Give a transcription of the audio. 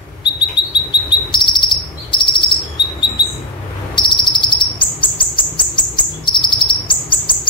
(no speech)